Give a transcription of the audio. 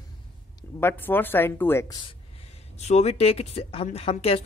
but for sin 2x. So we take it, हम कैसे।